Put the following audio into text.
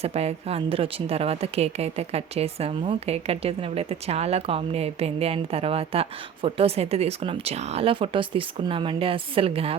అయ్యాక అందరూ వచ్చిన తర్వాత కేక్ అయితే కట్ చేసాము. కేక్ కట్ చేసినప్పుడు అయితే చాలా కామెడీ అయిపోయింది. అండ్ తర్వాత ఫొటోస్ అయితే తీసుకున్నాం. చాలా ఫొటోస్ తీసుకున్నామండి. అస్సలు గ్యాప్.